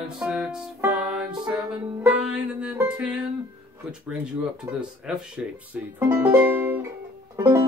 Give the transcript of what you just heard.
6, 5, 7, 9, and then 10, which brings you up to this F-shaped C chord.